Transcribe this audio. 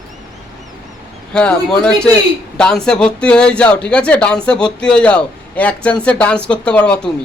হ্যাঁ, মনে হচ্ছে ডান্সে ভর্তি হয়ে যাও, ঠিক আছে? ডান্সে ভর্তি হয়ে যাও, এক চান্সে ডান্স করতে পারবা তুমি।